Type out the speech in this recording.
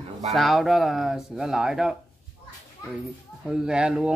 Sau đó là sửa lại đó thì hư ghe luôn.